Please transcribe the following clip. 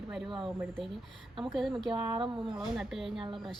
പരുവാകുമ്പോഴത്തേക്ക് നമുക്കിത് മിക്കവാറും മുളക് നട്ട് കഴിഞ്ഞാലുള്ള പ്രശ്നം.